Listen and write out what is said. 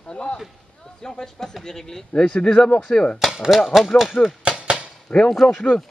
Ah non, si en fait, je sais pas, c'est déréglé. Là, il s'est désamorcé, ouais. Réenclenche-le. Réenclenche-le.